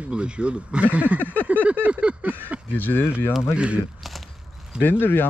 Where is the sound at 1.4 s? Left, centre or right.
Right.